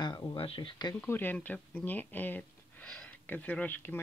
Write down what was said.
А у ваших конкурентов нет. Козерожки.